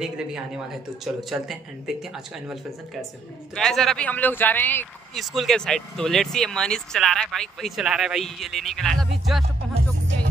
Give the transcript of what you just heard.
के लिए भी आने वाला है। तो चलो चलते हैं एंड देखते हैं आज का एनुअल फंक्शन कैसे होता है। गाइस यार अभी हम लोग जा रहे हैं स्कूल के साइड, तो let's see Manish चला रहा है बाइक, वही चला रहा है भाई ये लेने के लिए। अभी जस्ट पहुंच चुके हैं।